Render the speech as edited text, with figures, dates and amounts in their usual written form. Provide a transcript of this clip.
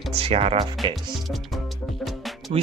Syaraf, guys.